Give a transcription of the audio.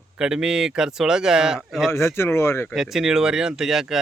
ಕಡಿಮೆ ಖರ್ಚೊಳಗ ಹೆಚ್ಚಿನ ಇಳುವರಿ ಆಕೈತಿ. ಹೆಚ್ಚಿನ ಇಳುವರಿಯನ್ನು ತೆಗ್ಯಾಕ.